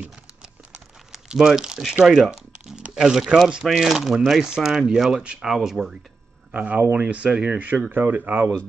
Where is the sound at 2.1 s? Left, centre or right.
Centre.